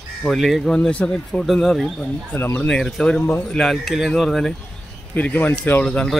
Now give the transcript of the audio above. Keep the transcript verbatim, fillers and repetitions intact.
കൊല്ലയൊക്കെ വന്ന ശേഷം red fort എന്ന് പറയും. നമ്മൾ നേരത്തെ വരുമ്പോൾ ലാൽ കില എന്ന് പറഞ്ഞാൽ ഇവർക്ക് മനസ്സിലാവുള്ളൂ. ഇതാണ്.